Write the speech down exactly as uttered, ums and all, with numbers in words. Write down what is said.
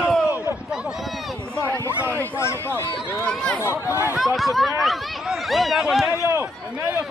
No foul, no foul, no foul. Touch the grass. En medio, en medio.